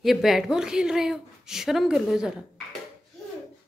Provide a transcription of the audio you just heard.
ये bat ball खेल रहे हो, शर्म कर लो ज़रा।